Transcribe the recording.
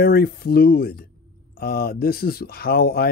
Very fluid. This is how I